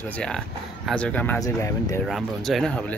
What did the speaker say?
चाहिँ आजको काम आजै भए पनि धेरै राम्रो हुन्छ, होइन? अब।